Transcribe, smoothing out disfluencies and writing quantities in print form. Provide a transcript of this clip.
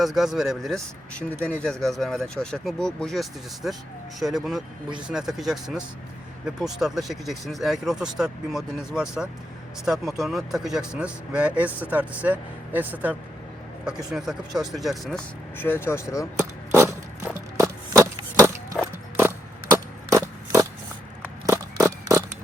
Biraz gaz verebiliriz. Şimdi deneyeceğiz gaz vermeden çalışacak mı? Bu buji ısıtıcısıdır. Şöyle bunu bujisine takacaksınız ve pull startla çekeceksiniz. Eğer ki roto start bir modeliniz varsa start motorunu takacaksınız veya S start ise S start aküsünü takıp çalıştıracaksınız. Şöyle çalıştıralım.